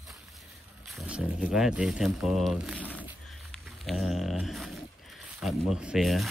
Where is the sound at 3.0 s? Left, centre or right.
Centre.